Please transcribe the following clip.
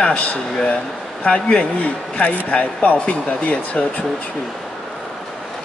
驾驶员他愿意开一台抱病的列车出去。